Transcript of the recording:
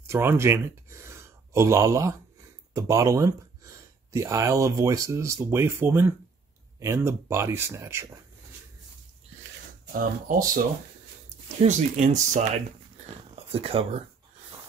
Thrawn Janet, Olala, the Bottle Imp, the Isle of Voices, the Waif Woman, and the Body Snatcher. Also, here's the inside of the cover.